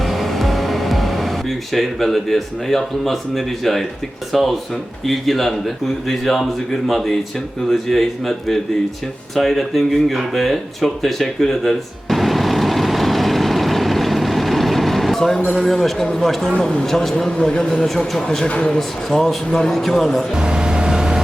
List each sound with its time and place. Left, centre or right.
0.0 s music: centre
4.3 s a man's voice: centre
9.3 s a sound: centre
15.4 s speech: centre
17.3 s speech: left
17.6 s speech: centre
18.4 s speech: left
18.8 s a man's voice: centre
20.3 s vehicle: right